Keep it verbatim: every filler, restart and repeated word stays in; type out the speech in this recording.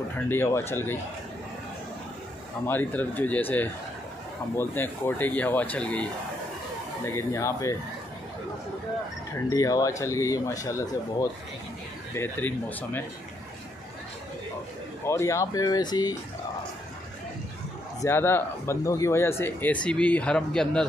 ठंडी हवा चल गई हमारी तरफ, जो जैसे हम बोलते हैं कोटे की हवा चल गई है, लेकिन यहाँ पे ठंडी हवा चल गई है माशाल्लाह से। बहुत बेहतरीन मौसम है। और यहाँ पे वैसे ही ज़्यादा बंदों की वजह से एसी भी हरम के अंदर।